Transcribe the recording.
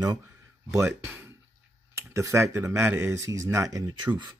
But the fact of the matter is he's not in the truth.